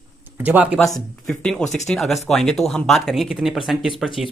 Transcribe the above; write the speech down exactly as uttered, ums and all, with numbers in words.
जब आपके पास पंद्रह और सोलह अगस्त को आएंगे तो हम बात करेंगे कितने परसेंट किस पर चीज।